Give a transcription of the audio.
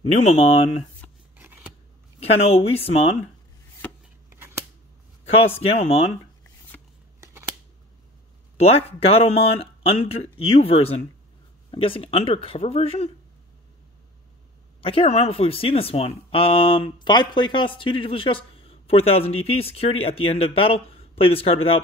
Numemon, Kanoweissmon, Cosgamamon, Black Gatomon under U version. I'm guessing undercover version? I can't remember if we've seen this one. 5 play cost, 2 Digivolution cost, 4,000 DP, security at the end of battle. Play this card without